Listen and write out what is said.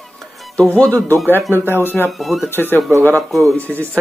तो वो जो दो गैप मिलता है उसमें आप बहुत अच्छे से, अगर आपको इसी चीज।